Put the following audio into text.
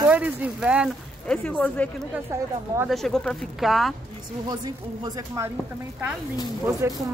Cores de inverno. Esse rosé que nunca saiu da moda, chegou pra ficar. Isso, o rosé com marinho também tá lindo. Rosé com